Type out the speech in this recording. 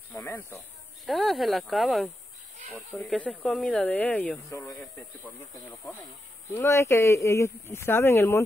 Momento. Ah, se la acaban. Porque esa es comida de ellos. Y solo este chupamiel que se lo comen, ¿no? No, es que ellos saben el monte.